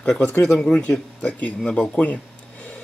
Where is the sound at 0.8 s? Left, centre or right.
Left.